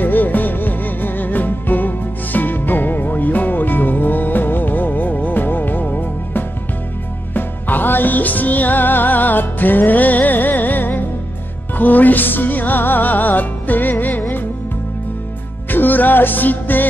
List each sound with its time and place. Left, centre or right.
0.0 s music: left
15.7 s music: left